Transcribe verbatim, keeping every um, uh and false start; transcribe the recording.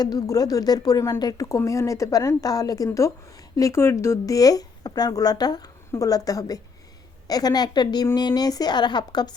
গুঁড়ো দুধের পরিমাণটা একটু কমিয়েও নিতে পারেন, তাহলে কিন্তু লিকুইড দুধ দিয়ে আপনার গোলাটা গোলাতে হবে। এখানে একটা ডিম নিয়ে নিয়েছি আর হাফ কাপ।